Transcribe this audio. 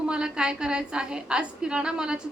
तुम्हाला काय करायचं आहे, आज किराणा मालाचं.